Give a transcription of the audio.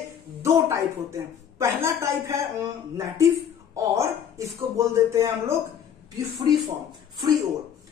दो टाइप होते हैं। पहला टाइप है नेटिव और इसको बोल देते हैं हम लोग free form, free ओर।